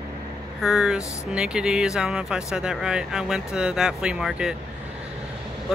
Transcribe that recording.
Hers, Nickadees, I don't know if I said that right. I went to that flea market.